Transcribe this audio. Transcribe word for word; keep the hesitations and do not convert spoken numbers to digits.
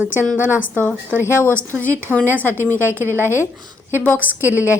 चंदन असतं. तर ह्या वस्तू जी ठेवण्यासाठी मी काय केलेलं आहे, हे बॉक्स केलेले आहे.